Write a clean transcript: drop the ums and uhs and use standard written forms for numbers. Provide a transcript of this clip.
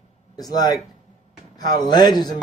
It's like how legends in